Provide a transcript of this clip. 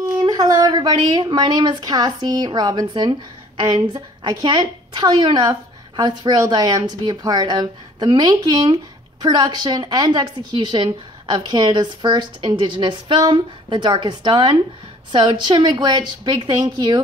Hello everybody, my name is Cassie Robinson, and I can't tell you enough how thrilled I am to be a part of the making, production, and execution of Canada's first Indigenous film, The Darkest Dawn. So Chi-miigwech, big thank you.